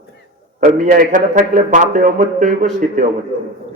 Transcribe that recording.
মিয়া এখানে থাকলে বাতেও মরতে হইব, শীতেও মরতে হইব।